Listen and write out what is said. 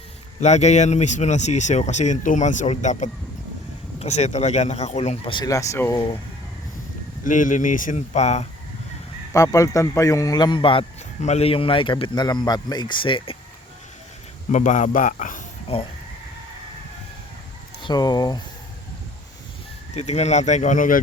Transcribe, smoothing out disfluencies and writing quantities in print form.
Lagayan mismo ng sisiw kasi yung 2 months old dapat kasi talaga nakakulong pa sila. So lilinisin pa, papalitan pa yung lambat. Mali yung naikabit na lambat, maigsi, mababa. Oh. So titingnan natin kung ano.